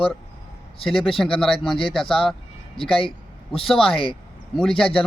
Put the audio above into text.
Celebration करणार आहेत. म्हणजे त्याचा जी काही उत्सव आहे मुलीच्या जन्म.